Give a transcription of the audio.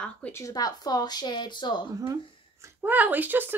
which is about 4 shades up. Mm-hmm. Well, it's just